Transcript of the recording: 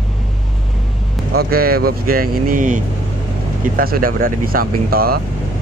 Oke, Bobs Gang, ini kita sudah berada di samping tol.